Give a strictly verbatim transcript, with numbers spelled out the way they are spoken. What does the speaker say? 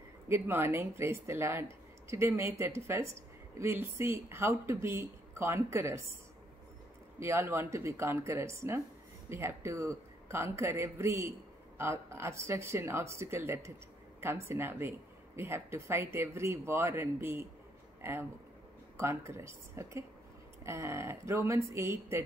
Good morning, praise the Lord. Today, May thirty-first, we'll see how to be conquerors. We all want to be conquerors, no? We have to conquer every uh, obstruction, obstacle that comes in our way. We have to fight every war and be um, conquerors, okay? Uh, Romans eight.